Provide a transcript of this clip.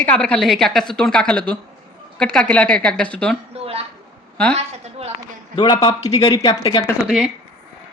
का बरं खाल्लं हे कॅक्टसचं तोंड? का खाल्लं तू? कट का केला कॅक्टसचं तोंड? डोळा. हा? माशाचा डोळा खाल्ला. डोळा. पाप, किती गरीब कॅक्टस होतं हे.